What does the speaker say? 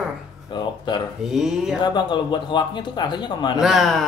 Dokter. Iya. Enggak, Bang, kalau buat hoaknya tuh ahlinya kemana? Nah,